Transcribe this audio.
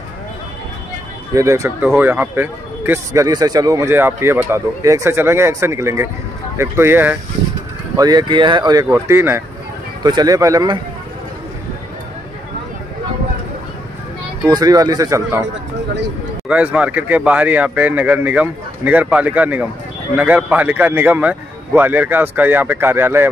ये देख सकते हो यहाँ पे किस गली से चलूँ मुझे आप ये बता दो। एक से चलेंगे एक से निकलेंगे। एक तो ये है और एक ये है और एक वो, तीन है। तो चलिए पहले मैं दूसरी वाली से चलता हूँ। गाइस मार्केट के बाहर ही यहाँ पे नगर पालिका निगम है ग्वालियर का, उसका यहाँ पे कार्यालय है।